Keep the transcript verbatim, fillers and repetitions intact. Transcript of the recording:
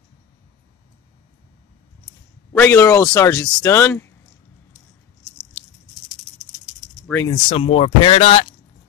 Regular old Sergeant Stun. Bringing some more Peridot.